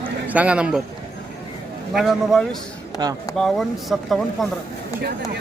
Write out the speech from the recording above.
सांगा नंबर. 9922 525715.